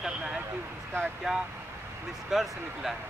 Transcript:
करना है कि उसका क्या निष्कर्ष निकला है।